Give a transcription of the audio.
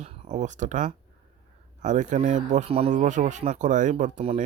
অবস্থাটা। আর এখানে মানুষ বসবাস না করায় বর্তমানে।